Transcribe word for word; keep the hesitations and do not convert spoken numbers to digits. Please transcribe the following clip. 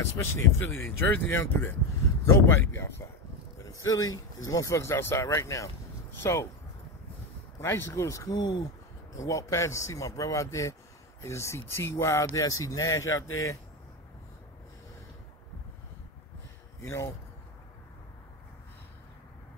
Especially in Philly. In Jersey, they don't do that. Nobody be outside. But in Philly, there's motherfuckers outside right now. So, when I used to go to school and walk past and see my brother out there, I just see T Y out there, I see Nash out there. You know,